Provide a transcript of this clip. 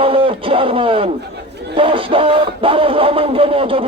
দলের চেয়ারম্যান দেশনায়ক তারেক রহমানকে নিয়ে যদি।